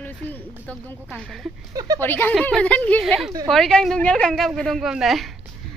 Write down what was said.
Ngolusin gítok dungku kangkolo. Porikang dungdan gíle. Porikang dunggel kangkap gídungku émna.